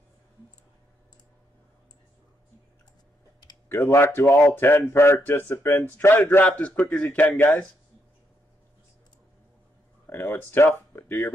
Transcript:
Good luck to all 10 participants. Try to draft as quick as you can, guys. I know it's tough, but do your